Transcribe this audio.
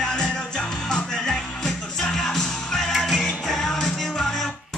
A little jump of electrical sugar. Better leave town if you want it.